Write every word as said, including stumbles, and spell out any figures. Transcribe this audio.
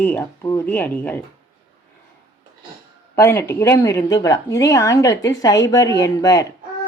அப்பூதி அடிகள். பதினெட்டு. இடமிருந்து வலம். இதை ஆங்கிலத்தில் சைபர் என்பர்.